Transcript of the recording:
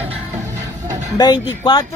24.